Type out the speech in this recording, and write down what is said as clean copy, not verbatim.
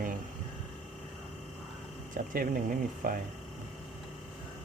จับเทียบหนึ่งไม่มีไฟ